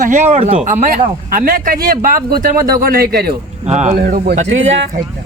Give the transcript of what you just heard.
નહીં આવડતો. અમે કદી બાપ ગોતરમાં દગો નહીં કર્યો. હા. ભત્રીજા.